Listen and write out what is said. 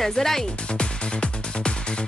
नजर आई।